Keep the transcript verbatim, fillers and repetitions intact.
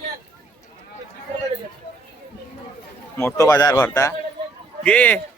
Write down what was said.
मोठो बाजार भरता. घे.